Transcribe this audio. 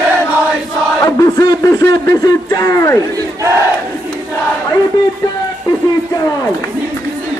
VC VC VC চাই, VC চাই।